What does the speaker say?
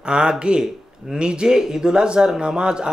আগে নিজে ঈদুল আজহার নামাজ।